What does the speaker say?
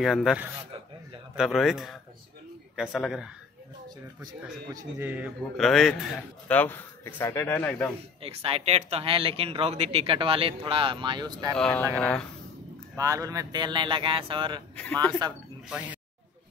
अंदर। तब रोहित कैसा लग रहा है? रोहित तब एक्साइटेड है ना एकदम? एक्साइटेड तो है, लेकिन रोक दी टिकट वाले, थोड़ा मायूस टाइप में लग रहा है। बाल उल में तेल नहीं लगाए और माल सब।